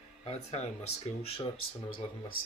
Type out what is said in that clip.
I had to iron my school shirts when I was living with.